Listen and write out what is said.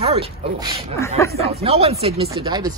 Harry. Oh, Harry Styles. No one said Mr. Davis.